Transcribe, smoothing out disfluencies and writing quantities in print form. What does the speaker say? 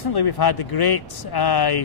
Recently we've had the great